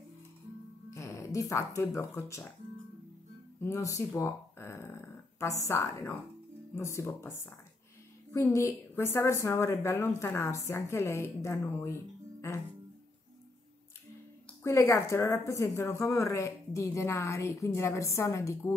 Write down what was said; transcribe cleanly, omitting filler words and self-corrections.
Di fatto il blocco c'è, non si può passare, no? Non si può passare. Quindi questa persona vorrebbe allontanarsi anche lei da noi. Qui le carte lo rappresentano come un re di denari, quindi la persona di cui